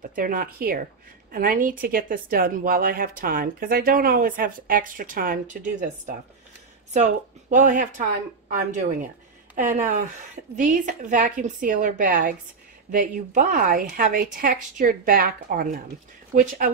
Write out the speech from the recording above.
But they're not here. And I need to get this done while I have time, because I don't always have extra time to do this stuff. So while I have time, I'm doing it. And these vacuum sealer bags that you buy have a textured back on them, which